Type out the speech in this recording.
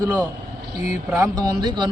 ఈ ప్రాంతం ఉంది.